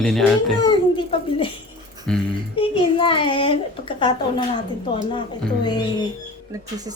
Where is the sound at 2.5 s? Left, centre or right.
Centre.